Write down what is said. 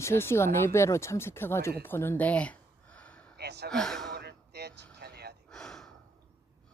실시간 4배로 참석해가지고 보는데. 애써가지고 그럴 때 지켜내야 됩니다.